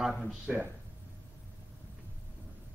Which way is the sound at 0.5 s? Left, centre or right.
Centre.